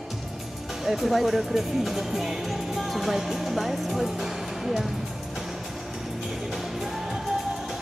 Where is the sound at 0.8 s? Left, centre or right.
Centre.